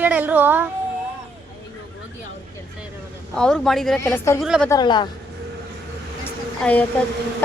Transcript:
ಎಲ್ಲರೂ ಅವ್ರಿಗೆ ಮಾಡಿದ್ರೆ ಕೆಲಸದವ್ರಿಗೆಲ್ಲ ಬರ್ತಾರಲ್ಲ. ಅಯ್ಯೋ.